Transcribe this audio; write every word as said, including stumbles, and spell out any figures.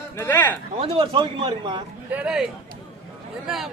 என்னது? நான் வந்து ஒரு சௌக்கியமா இருக்குமா? டேய், என்ன?